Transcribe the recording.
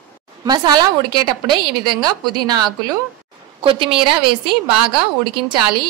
మసాలా ఉడికేటప్పుడే ఈ విధంగా పుదీనా ఆకులు, కొత్తిమీర వేసి బాగా ఉడికించాలి.